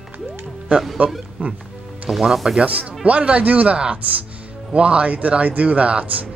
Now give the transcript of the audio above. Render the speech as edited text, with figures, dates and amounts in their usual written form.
Oh, The one up, I guess. Why did I do that? Why did I do that?